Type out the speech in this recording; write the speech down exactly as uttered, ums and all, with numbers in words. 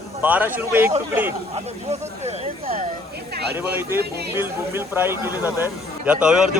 बाराशे रुपये एक तुकडी. आणि बघा, इथे बोंबील बोंबील फ्राय केले जात आहेत या तव्यावरती.